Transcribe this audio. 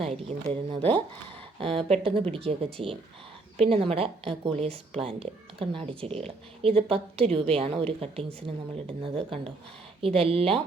ആയിരിക്കും തരുന്നത്. പെട്ടെന്ന് പിടിക്കുകയൊക്കെ ചെയ്യും. പിന്നെ നമ്മുടെ കോളിയസ് പ്ലാന്റ്, കണ്ണാടി ചെടികൾ, ഇത് 10 രൂപയാണ് ഒരു കട്ടിങ്സിന് നമ്മളിടുന്നത്. കണ്ടോ, ഇതെല്ലാം.